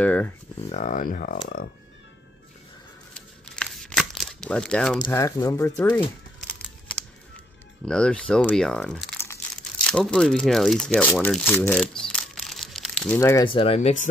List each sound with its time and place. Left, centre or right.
0.0 s a sound: centre
0.6 s speech: left
3.5 s crumpling: centre
4.9 s speech: centre
6.4 s a sound: centre
7.8 s speech: centre; by 14.0 s left